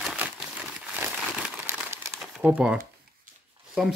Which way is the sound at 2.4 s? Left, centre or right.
Right.